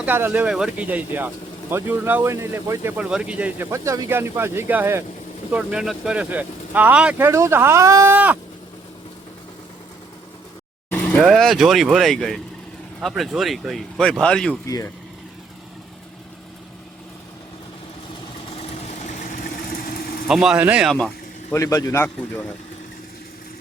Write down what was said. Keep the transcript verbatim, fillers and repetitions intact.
પગાર લેવાય વર્ગી જાય છે. આ મજૂર ના હોય ને એટલે કોઈ તે પણ વર્ગી જાય છે. પચાસ વીઘાની પાસે જગ્યા છે, તો મહેનત કરે છે. હા ખેડૂત, હા. એ જોરી ભરાઈ ગઈ. આપણે જોરી કઈ કોઈ ભાર્યું કીએ. હમા હે નહીં, આમાં ઓલી બાજુ નાખવું જો હે.